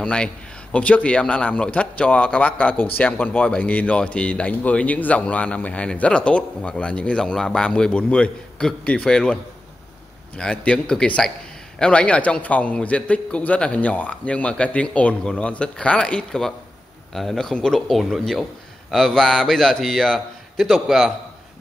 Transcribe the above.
Hôm nay, hôm trước thì em đã làm nội thất cho các bác cùng xem con Voi 7000 rồi, thì đánh với những dòng loa 512 này rất là tốt, hoặc là những cái dòng loa 30 40 cực kỳ phê luôn. Đấy, tiếng cực kỳ sạch. Em đánh ở trong phòng diện tích cũng rất là nhỏ nhưng mà cái tiếng ồn của nó rất khá là ít các bạn. Nó không có độ ồn độ nhiễu. Và bây giờ thì tiếp tục.